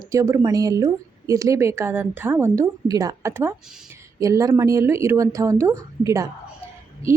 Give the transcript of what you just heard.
ಪ್ರತಿಯೊಬ್ಬರ ಮನೆಯಲ್ಲೂ ಇರಲೇಬೇಕಾದಂಥ ಒಂದು ಗಿಡ ಅಥವಾ ಎಲ್ಲರ ಮನೆಯಲ್ಲೂ ಇರುವಂಥ ಒಂದು ಗಿಡ. ಈ.